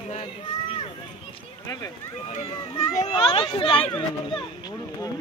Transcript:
Nerede? Abi.